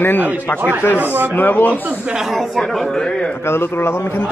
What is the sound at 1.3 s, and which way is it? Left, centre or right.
Speech, left.